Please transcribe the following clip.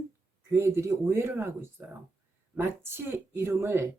교회들이 오해를 하고 있어요. 마치 이름을